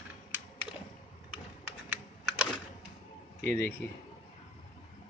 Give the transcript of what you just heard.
ये देखिए।